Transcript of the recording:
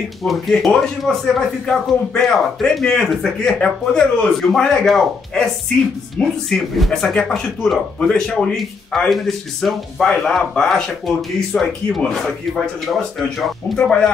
Porque hoje você vai ficar com o pé, ó, tremendo. Isso aqui é poderoso. E o mais legal, é simples, muito simples. Essa aqui é a partitura, ó. Vou deixar o link aí na descrição. Vai lá, baixa, porque isso aqui, mano, isso aqui vai te ajudar bastante, ó. Vamos trabalhar.